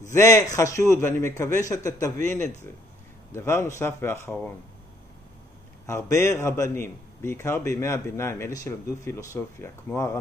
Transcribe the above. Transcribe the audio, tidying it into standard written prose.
זה חשוד, ואני מקווה שאתה תבין את זה. דבר נוסף ואחרון, הרבה רבנים, בעיקר בימי הביניים, אלה שלמדו פילוסופיה, כמו.